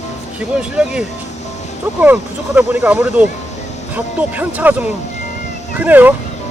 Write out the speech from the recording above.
기본 실력이 조금 부족하다 보니까 아무래도 각도 편차가 좀 크네요.